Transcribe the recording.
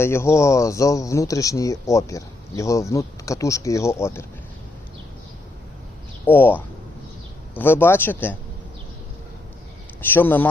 Його внутрішній опір, його катушки, його опір. О! Ви бачите, що ми маємо?